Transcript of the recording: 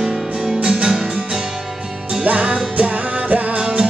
La da da.